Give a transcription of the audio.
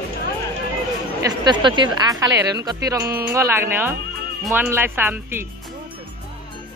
यस्तो यस्तो चिज आँखाले हेऱ्यो भने कति रङ्ग लाग्ने हो, मनलाई शान्ति।